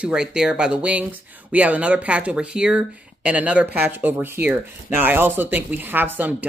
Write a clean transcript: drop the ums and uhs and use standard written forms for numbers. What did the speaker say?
Two right there by the wings. We have another patch over here and another patch over here. Now, I also think we have some